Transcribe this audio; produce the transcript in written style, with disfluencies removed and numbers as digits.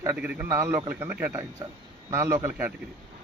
Category కింద non local కింద కేటాయించాలి, non local category.